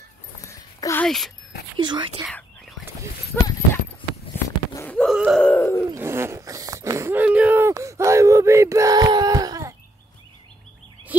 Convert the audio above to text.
Guys, he's right there. I know it. No, I will be back.